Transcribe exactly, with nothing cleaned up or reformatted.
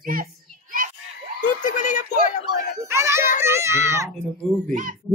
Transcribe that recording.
Tutti quelli che vuoi, amore. Mulan in a movie.